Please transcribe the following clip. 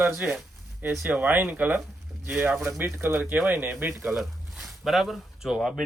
છે એ છે wine colour, જે આપણે બીટ કલર કહેવાય ને, એ બીટ કલર, બરાબર? જો આ બીટ.